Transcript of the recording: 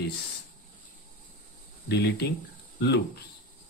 Deleting loops.